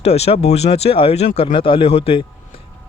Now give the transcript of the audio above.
अशा भोजनाचे आयोजन करण्यात आले होते.